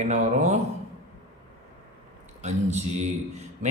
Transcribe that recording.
என்ன வரும்? 5.